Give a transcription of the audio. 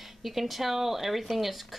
You can tell everything is